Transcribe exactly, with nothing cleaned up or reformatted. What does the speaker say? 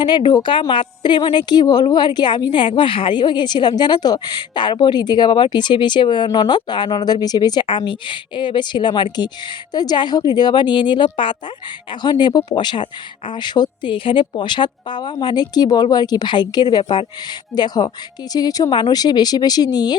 এখানে ঢোকা মাত্রে মানে কি বলবো আর কি, আমি না একবার হারিয়েও গেছিলাম জানো তো। তারপর ঋতিকা বাবার পিছে পিছে ননদ, আর ননদের পিছে পিছে আমি, এভাবে ছিলাম আর কি। তো যাই হোক, ঋতিকা বাবা নিয়ে নিল পাতা, এখন নেব প্রসাদ। আর সত্যি এখানে প্রসাদ পাওয়া মানে কি বলবো আর কি, ভাগ্যের ব্যাপার। দেখো কিছু কিছু মানুষই বেশি বেশি নিয়ে।